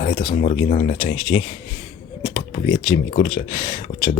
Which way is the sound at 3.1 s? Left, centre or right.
Left.